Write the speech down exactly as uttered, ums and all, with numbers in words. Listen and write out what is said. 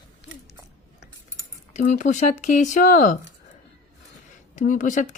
তুমি প্রসাদ খেয়েছো? তুমি প্রসাদ।